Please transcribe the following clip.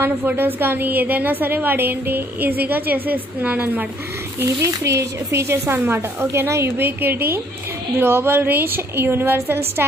మన ఫొటోస్ కానీ ఏదైనా సరే వాడు ఏంటి ఈజీగా చేసేస్తున్నాడు అనమాట. ఇవి ఫీచర్స్ అనమాట. ఓకేనా? Ubiquity, global reach, universal.